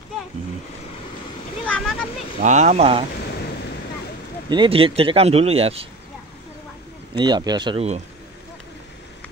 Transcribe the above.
Ini lama kan, Bi? Lama. Ini direkam dulu ya. Ya, seruannya. Iya, biar seru.